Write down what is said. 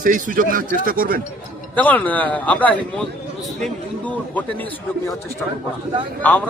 সেই সুযোগ নেওয়ার চেষ্টা করবেন? দেখুন, আমরা মুসলিম হিন্দু ভোটে নিয়ে সুযোগ নেওয়ার চেষ্টা করবো না। আমরা।